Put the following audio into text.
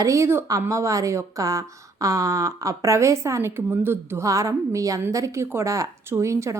ఖరీదు అమ్మవారి యొక్క ప్రవేశానికి ముందు ద్వారం మీ అందరికీ కూడా చూపించడం.